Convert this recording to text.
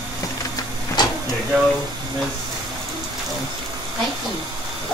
Here you go, Miss Holmes. Thank you.